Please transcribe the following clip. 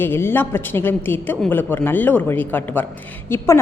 எல்லா பிரச்சனைகளையும் தீர்த்து உங்களுக்கு ஒரு நல்ல ஒரு வழி காட்டுவார். இப்போ.